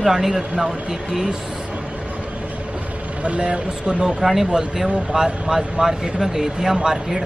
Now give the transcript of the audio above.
रानी रत्नावती की मतलब उसको नौकरानी बोलते हैं, वो मार्केट में गई थी। यहाँ मार्केट।